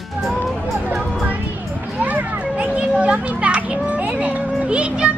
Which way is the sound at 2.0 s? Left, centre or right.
Right.